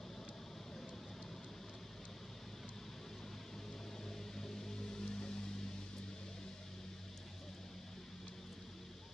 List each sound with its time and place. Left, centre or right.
4.4 s music: centre